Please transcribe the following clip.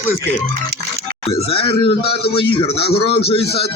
Оплески. За результатами ігор нагороджується.